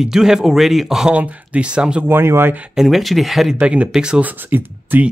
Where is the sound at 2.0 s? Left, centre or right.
Right.